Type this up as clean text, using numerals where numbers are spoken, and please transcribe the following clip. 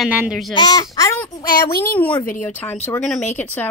And then there's this. We need more video time, so we're gonna make it so